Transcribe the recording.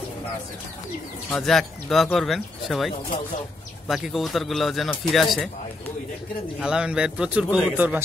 যাক, দোয়া করবেন সবাই, বাকি কবুতরগুলো যেন ফিরে আসে। আলামিন ভাইয়ের প্রচুর কবুতর।